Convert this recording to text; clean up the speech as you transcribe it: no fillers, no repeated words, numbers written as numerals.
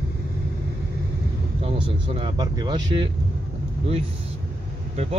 Estamos en zona Parque Valle. Luis Pepo.